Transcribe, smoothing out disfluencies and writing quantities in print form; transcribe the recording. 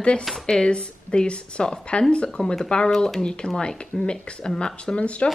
This is these sort of pens that come with a barrel and you can like mix and match them.